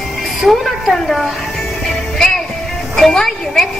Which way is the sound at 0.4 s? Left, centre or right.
Centre.